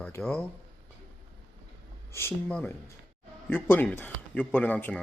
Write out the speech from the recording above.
가격 10만원입니다. 6번입니다. 6번에 남주는.